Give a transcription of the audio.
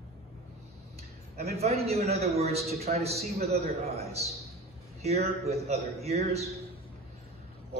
I'm inviting you, in other words, to try to see with other eyes, hear with other ears,